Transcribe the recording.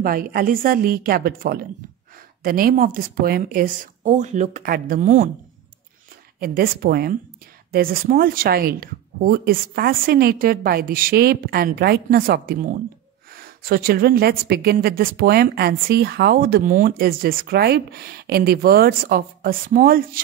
By Aliza Lee Cabot Fallen. The name of this poem is Oh Look at the Moon. In this poem, there's a small child who is fascinated by the shape and brightness of the moon. So children, let's begin with this poem and see how the moon is described in the words of a small